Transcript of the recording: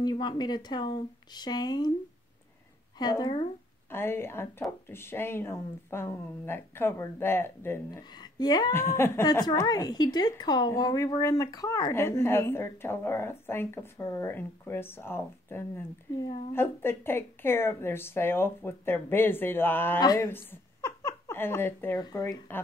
You want me to tell Shane, Heather? Well, I talked to Shane on the phone. That covered that, didn't it? Yeah, that's right. He did call while we were in the car, didn't he? And Heather, tell her I think of her and Chris often, and hope they take care of themselves with their busy lives and that they're great.